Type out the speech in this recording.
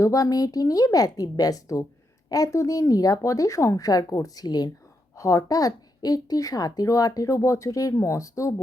বিধবা মেয়েটি নিয়ে ব্যতিব্যস্ত। এতদিন নিরাপদে সংসার করছিলেন, হঠাৎ একটি 17-18 বছরের মস্ত।